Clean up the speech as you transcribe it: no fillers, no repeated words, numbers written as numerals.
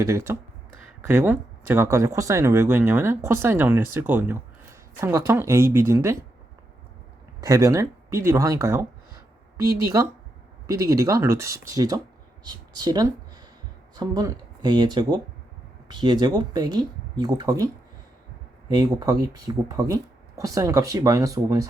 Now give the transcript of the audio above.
되겠죠? 그리고 제가 아까 전에 코사인을 왜 구했냐면은 코사인 정리를 쓸 거거든요. 삼각형 ABD인데 대변을 BD로 하니까요. BD 길이가 루트 17이죠? 17은 3분 A의 제곱 B의 제곱 빼기 2 곱하기 A 곱하기 B 곱하기 코사인 값이 마이너스 5분의